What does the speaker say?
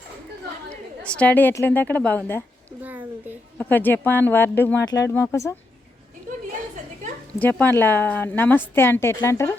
Study ఎట్లుంది అక్కడ? బాగుందా? బాగుంది. ఒక జపాన్ వర్డ్ మాట్లాడు మాకోసం. జపాన్లో నమస్తే అంటే ఎట్లా అంటారు?